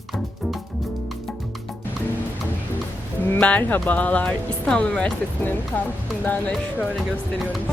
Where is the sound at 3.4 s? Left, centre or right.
Left.